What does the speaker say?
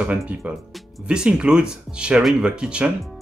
People. This includes sharing the kitchen.